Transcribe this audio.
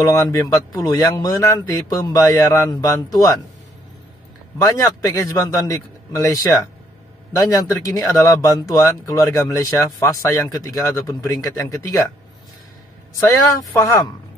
Golongan B40 yang menanti pembayaran bantuan. Banyak pakej bantuan di Malaysia. Dan yang terkini adalah bantuan keluarga Malaysia fasa yang ketiga ataupun peringkat yang ketiga. Saya faham.